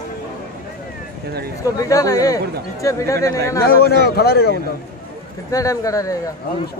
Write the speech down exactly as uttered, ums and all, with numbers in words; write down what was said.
इसको बिठा ना, ये नीचे बिठा देने का ना. नहीं, वो ना खड़ा रहेगा बोलता हूँ. कितना टाइम खड़ा रहेगा?